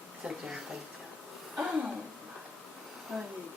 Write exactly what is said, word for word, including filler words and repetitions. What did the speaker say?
Sendte du en. Ah.